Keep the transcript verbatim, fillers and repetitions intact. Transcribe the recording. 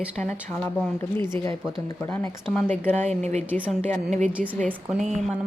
Taste అయినా చాలా బాగుంటుంది, ఈజీగా అయిపోతుంది కూడా. నెక్స్ట్ మన దగ్గర ఎన్ని వెజ్జీస్ ఉంటే అన్ని వెజ్జీస్ వేసుకొని మనం.